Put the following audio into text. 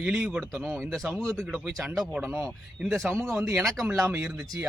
இழிவுபடுத்தணும், இந்த சமூகத்துக்கிட்ட போய் சண்டை போடணும், இந்த சமூகம் வந்து இணக்கம் இல்லாமல் இருந்துச்சு.